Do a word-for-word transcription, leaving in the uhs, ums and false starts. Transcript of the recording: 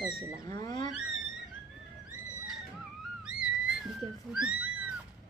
Sila, ha? Be careful.